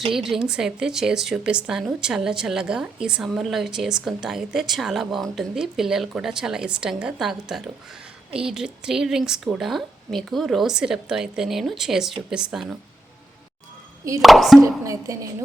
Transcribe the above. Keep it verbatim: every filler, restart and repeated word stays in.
Three drinks అయితే చేసి చూపిస్తాను. చల్ల చల్లగా ఈ సమ్మర్లో ఇవి చేసుకుని తాగితే చాలా బాగుంటుంది. పిల్లలు కూడా చాలా ఇష్టంగా తాగుతారు. ఈ త్రీ డ్రింక్స్ కూడా మీకు రోజ్ సిరప్తో అయితే నేను చేసి చూపిస్తాను. ఈ రోజ్ సిరప్ని అయితే నేను.